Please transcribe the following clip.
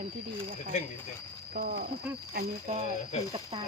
ที่ดีนะคะ ก็อันนี้ก็เห็นกับตา